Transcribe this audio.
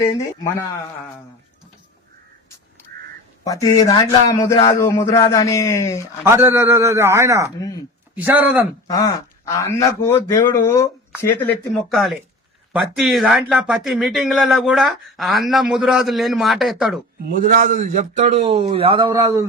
ఏంది మన ప్రతి దాంట్లో ముదిరాజు ముదిరాజు అని. అరే, ఆయన విశారదన్. ఆ అన్నకు దేవుడు చేతులెత్తి మొక్కాలి. ప్రతి దాంట్లో ప్రతి మీటింగ్లలో కూడా ఆ అన్న ముదిరాజు లేని మాట ఎత్తాడు. ముదిరాజులు చెప్తాడు, యాదవరాజులు.